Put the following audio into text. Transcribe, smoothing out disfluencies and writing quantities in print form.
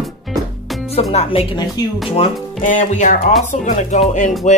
So I'm not making a huge one. And we are also gonna go in with